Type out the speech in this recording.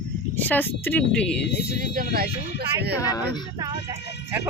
Shastri bridge. এই bridge আমরা আইছি। এখন।